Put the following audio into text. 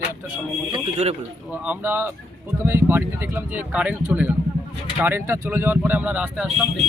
একটা সম্ভবত। একটু জোরে বলুন। তো আমরা প্রথমেই বাড়িতে দেখলাম যে কারেন্ট চলে গেল। কারেন্টটা চলে যাওয়ার পরে আমরা রাস্তায় আসলাম।